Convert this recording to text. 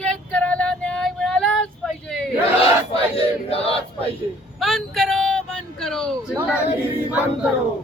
शेतकऱ्याला न्याय मिळालाच पाहिजे. बंद करो, बंद करो. बंद करो.